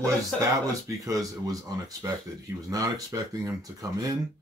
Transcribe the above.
That was because it was unexpected. He was not expecting him to come in.